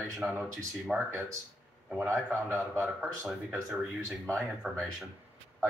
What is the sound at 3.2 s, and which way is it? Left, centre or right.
Speech, centre.